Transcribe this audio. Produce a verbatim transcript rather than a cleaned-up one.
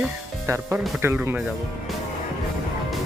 তারপর হোটেল রুমে যাব।